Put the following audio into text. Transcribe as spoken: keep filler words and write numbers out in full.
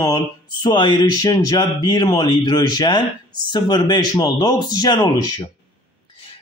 Mol su ayrışınca bir mol hidrojen, sıfır virgül beş mol da oksijen oluşuyor.